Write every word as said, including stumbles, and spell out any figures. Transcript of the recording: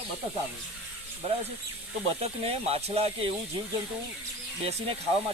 બતક આવે, બરાબર છે? તો બતકને માછલા કે એવું જીવજંતુ બેસીને ખાવા માટે.